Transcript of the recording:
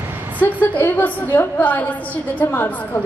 Sık sık evi basılıyor ve ailesi şiddete maruz kalıyor.